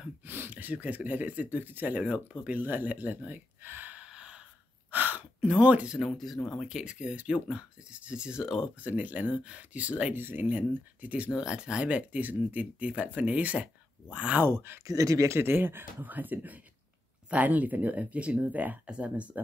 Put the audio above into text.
Jeg synes, jeg skulle have lidt dygtig til at lave det op på billeder eller et eller andet, ikke? Nå, det er sådan nogle amerikanske spioner. De sidder over på sådan et eller andet. De sidder inde i sådan en eller anden. Det er sådan noget ret Taiwan. Det er sådan, det er for NASA. Wow, gider de virkelig det her? Og finally fandt jeg ud af, virkelig noget værd. Altså, at man sidder.